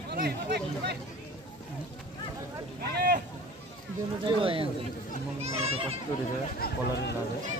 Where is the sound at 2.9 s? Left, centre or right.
Right.